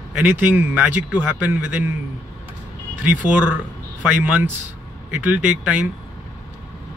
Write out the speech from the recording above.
Anything magic to happen within 3, 4, 5 months. It will take time.